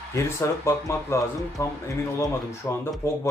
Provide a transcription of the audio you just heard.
Geri sarıp bakmak lazım. Tam emin olamadım şu anda. Pogba.